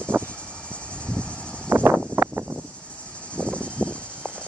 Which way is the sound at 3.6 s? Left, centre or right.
Left.